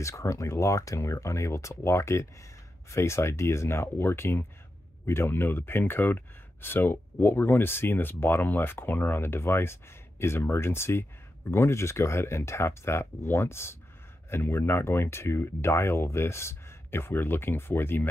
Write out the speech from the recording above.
Is currently locked and we're unable to lock it. Face ID is not working. We don't know the PIN code. So what we're going to see in this bottom left corner on the device is emergency. We're going to just go ahead and tap that once, and we're not going to dial this if we're looking for the